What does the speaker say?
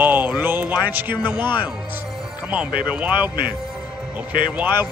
Oh, Lord, why aren't you giving me wilds? Come on, baby, wild me. Okay, wild.